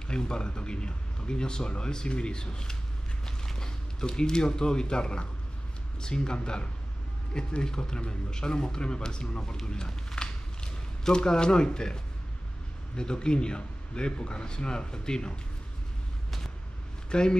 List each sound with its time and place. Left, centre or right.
0.1 s speech: left
10.2 s a sound: centre
12.9 s speech: left
17.1 s speech: left